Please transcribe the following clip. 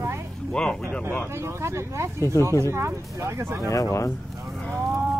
Wow, we got a lot. When you cut the grass, you see the farm? Yeah, one.